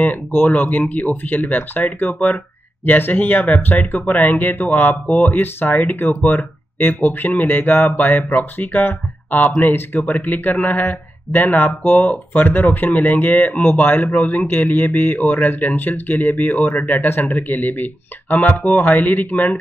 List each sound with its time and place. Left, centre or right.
0.0 s speech: left
5.4 s speech: left